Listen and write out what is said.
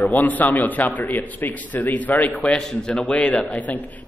1 Samuel chapter 8 speaks to these very questions in a way that I think